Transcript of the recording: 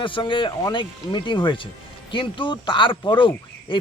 সঙ্গে অনেক মিটিং হয়েছে, কিন্তু তারপরেও এই